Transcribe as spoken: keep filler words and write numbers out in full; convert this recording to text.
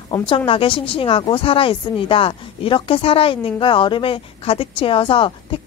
엄청나게 싱싱하고 살아있습니다. 이렇게 살아있는 걸 얼음에 가득 채워서 택